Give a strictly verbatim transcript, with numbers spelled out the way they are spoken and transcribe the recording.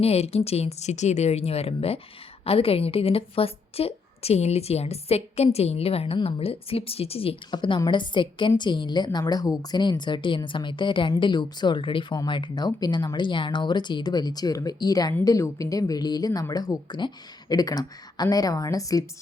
ആയിരിക്കും chain stitch ചെയ്ത് കഴിഞ്ഞ് വരുമ്പോൾ. അത് കഴിഞ്ഞിട്ട് ഇതിന്റെ ഫസ്റ്റ് ചെയിനിൽ ചെയ്യാണ്ട് സെക്കൻഡ് ചെയിനിൽ വേണം നമ്മൾ സ്ലിപ്പ് സ്റ്റിച്ച് ചെയ്യാൻ. അപ്പോൾ നമ്മുടെ സെക്കൻഡ് ചെയിനിൽ നമ്മുടെ ഹൂക്സിനെ ഇൻസേർട്ട് ചെയ്യുന്ന സമയത്ത് രണ്ട് loops already form ആയിട്ടുണ്ടാവും. പിന്നെ നമ്മൾ യാൺ ഓവർ ചെയ്ത് വലിച്ചു വരുമ്പോൾ ഈ രണ്ട് ലൂപ്പിന്റെയും വെളിയിൽ നമ്മുടെ ഹൂക്കിനെ എടുക്കണം. അന്നേരമാണ് സ്ലിപ്പ്.